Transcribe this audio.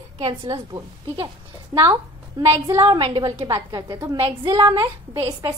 Cancellous bone, ठीक है। Now maxilla और मैंडिबल की बात करते हैं। तो मैक्सिला में।